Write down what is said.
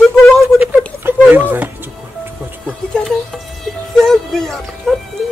Fimbo wangu, nipatie fimbo wangu. Mzee, chukua, chukua, chukua. Kijana, help me up. Help me.